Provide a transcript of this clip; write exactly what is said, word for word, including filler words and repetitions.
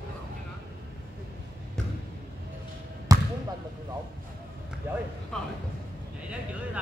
Muốn banh mình lộn. Giỏi. Vậy đó chửi.